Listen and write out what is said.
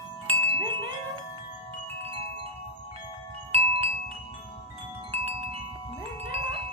ഇതെന്നാടാ? ഇതെന്നാടാ?